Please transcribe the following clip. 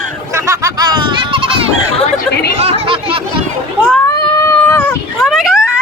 Oh my God!